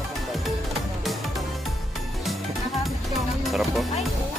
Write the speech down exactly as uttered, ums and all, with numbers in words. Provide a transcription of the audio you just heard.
Sarap po.